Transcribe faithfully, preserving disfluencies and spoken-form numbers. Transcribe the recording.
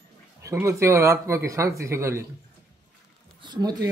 ಸುಮತಿಯವರ ಆತ್ಮಕ್ಕೆ ಶಾಂತಿ ಸಿಗಲಿ. ಸುಮತಿ.